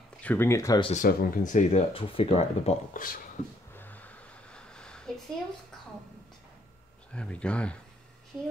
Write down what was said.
Should we bring it closer so everyone can see the actual figure out of the box? It feels cold. There we go.